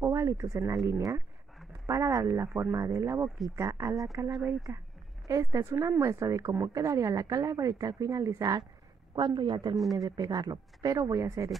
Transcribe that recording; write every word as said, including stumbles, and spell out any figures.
Ovalitos en la línea para darle la forma de la boquita a la calaverita. Esta es una muestra de cómo quedaría la calaverita al finalizar cuando ya termine de pegarlo, pero voy a hacer